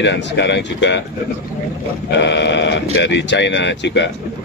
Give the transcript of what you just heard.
Dan sekarang juga dari China juga.